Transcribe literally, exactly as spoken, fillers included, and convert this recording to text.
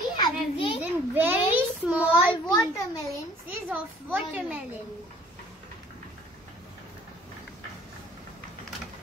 We have using very small watermelons of watermelon.